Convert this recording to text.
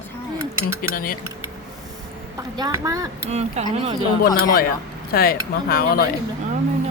ใช่ กินอันนี้ ตักยากมาก สั่งให้หน่อย ข้างบนอร่อยอ่ะ ใช่มะพร้าวอร่อย อ๋อไม่